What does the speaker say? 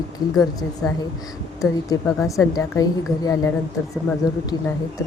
देखील गरजेचं आहे. तर इथे बघा, संध्याकाळी हे घरी आल्यानंतरचं माझं रुटीन आहे. तर.